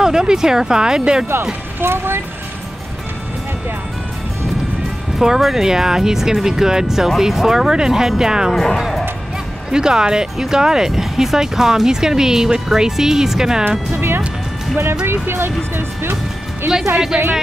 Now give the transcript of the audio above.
Oh, don't be terrified. They're go forward and head down. Forward, yeah, he's going to be good, Sophie. Forward and head down. You got it. You got it. He's like calm. He's going to be with Gracie. He's going to. Sophia, whenever you feel like he's going to spook, inside rein.